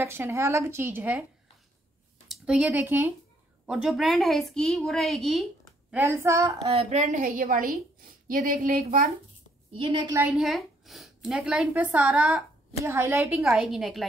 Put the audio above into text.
Collection है, अलग चीज है। तो ये देखें, और जो ब्रांड है इसकी वो रहेगी रेलसा ब्रांड है ये वाली। ये देख ले एक बार, ये नेकलाइन है, नेकलाइन पे सारा ये हाईलाइटिंग आएगी नेकलाइन।